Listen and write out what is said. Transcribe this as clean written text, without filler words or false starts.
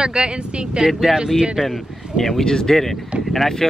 Our gut instinct, and we did that leap, just did it. And yeah, we just did it. And I feel